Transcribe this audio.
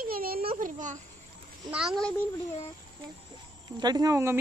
என்ன பிடிப்போம்? நாங்களே மீன் பிடிக்கிறோம். கட்டுங்க உங்க.